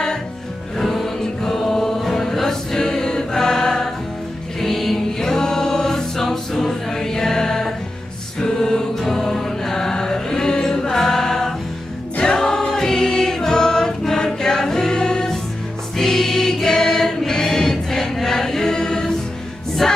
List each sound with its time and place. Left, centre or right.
0.7 s music: centre
1.2 s choir: centre
8.4 s music: centre
12.2 s choir: centre
18.1 s chant: centre
19.8 s music: centre